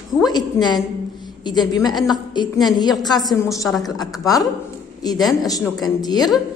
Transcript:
هو 2. إذا بما أن 2 هي القاسم المشترك الأكبر، إذا أشنو كندير؟